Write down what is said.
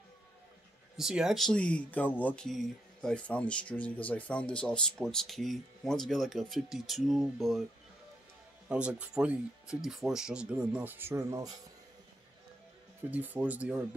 You see, I actually got lucky that I found this jersey because I found this off SportsKey. I wanted to get like a 52, but I was like 40, 54 is just good enough. Sure enough, 54 is the RB.